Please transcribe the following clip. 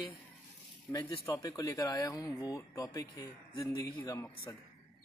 मैं जिस टॉपिक को लेकर आया हूँ वो टॉपिक है ज़िंदगी का मकसद।